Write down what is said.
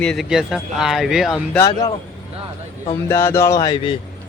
જગ્યા છે. આ હાઈવે અમદાવાદ વાળો હાઈવે.